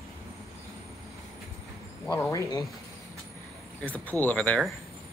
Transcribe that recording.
While we're waiting, there's the pool over there.